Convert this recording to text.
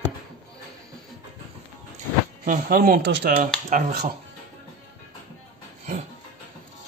ها المونتاج تاع الرخا.